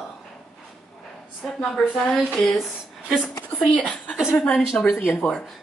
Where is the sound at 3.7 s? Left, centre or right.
Left.